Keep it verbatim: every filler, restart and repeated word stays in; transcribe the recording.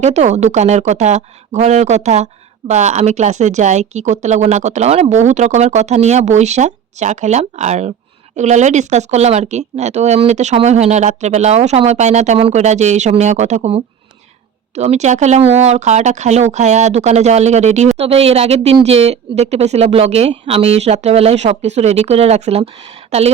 তো দোকানের কথা, ঘরের কথা, বা আমি ক্লাসে যাই কি করতে লাগবো না করতে লাগবো, মানে বহুত রকমের কথা নিয়ে বইসা চা খেলাম আর এগুলো লয়ে ডিসকাস করলাম আর কি। না তো এমনিতে সময় হয় না, রাত্রেবেলাও সময় পাই না তেমন করে যে এইসব নিয়ে কথা কমু। তো আমি চা খেলাম, ও ওর খাওয়াটা খাইলো, খায়া দোকানে যাওয়ার লেগে রেডি। তবে এর আগের দিন যে দেখতে পাইছিলাম ব্লগে, আমি রাত্রেবেলায় সব কিছু রেডি করে রাখছিলাম, তার।